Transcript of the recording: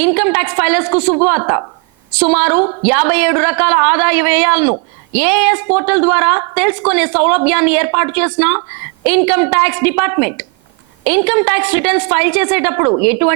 Income tax filers కు శుభవార్త. సుమారు 57 రకాల ఆదాయ వ్యయాలను ఏఐఎస్ పోర్టల్ ద్వారా తెలుసుకునే సౌలభ్యాన్ని ఏర్పాటు చేసిన Income Tax Department. Income tax returns file చేసేటప్పుడు ఎటువంటి